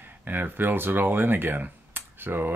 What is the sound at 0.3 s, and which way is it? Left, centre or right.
Speech, right.